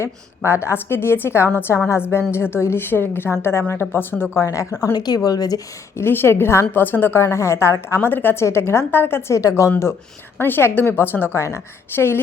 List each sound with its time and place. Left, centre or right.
0.0 s a woman's voice: left
4.4 s a woman's voice: left
4.9 s speech: left
6.0 s a woman's voice: left
10.3 s a woman's voice: left